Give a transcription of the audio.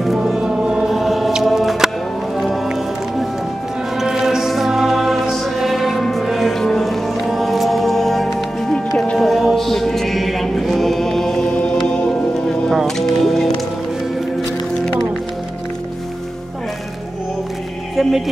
Sieht ja toll aus mit diesem Lang. Ja. Oh. Ja, mit